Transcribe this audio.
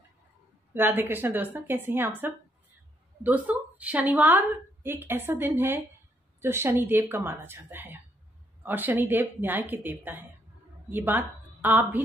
राधे कृष्ण दोस्तों, कैसे हैं आप सब? दोस्तों, शनिवार एक ऐसा दिन है जो शनिदेव का माना जाता है और शनिदेव न्याय के देवता हैं। ये बात आप भी